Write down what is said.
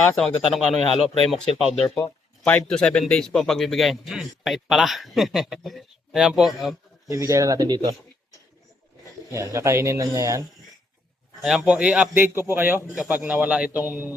Sa magtatanong kung ano yung halo, Premoxil powder po. 5 to 7 days po ang pagbibigay. Pait pala. Ayan po, oh, ibigay na natin dito. Ayan, kakainin na niya yan. Ayan po, i-update ko po kayo kapag nawala itong